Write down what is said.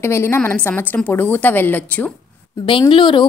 వెళ్ళినా మనం సంవత్సరం పొడుగుతా వెళ్ళొచ్చు. బెంగళూరు.